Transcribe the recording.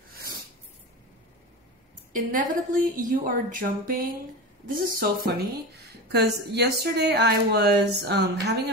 Inevitably, you are jumping. This is so funny because yesterday I was having a